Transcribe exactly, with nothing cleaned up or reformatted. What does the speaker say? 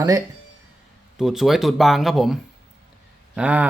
ณนี้ ตูดสวยตูดบางครับผม อ่า